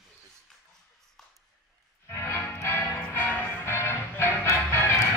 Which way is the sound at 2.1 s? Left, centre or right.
Left.